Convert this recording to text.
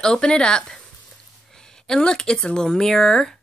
Open it up, and look, it's a little mirror.